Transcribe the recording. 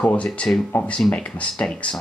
Cause it to obviously make mistakes.